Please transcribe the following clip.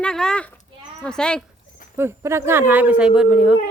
นะคะ เอาใส่ เฮ้ย พนักงานหายไปใส่เบิดมานี่เหรอ